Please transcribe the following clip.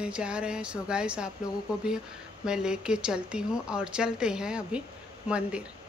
जा रहे हैं। सो गाइस आप लोगों को भी मैं लेके चलती हूँ और चलते हैं अभी मंदिर।